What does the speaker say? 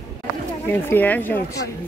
Quem vier, gente,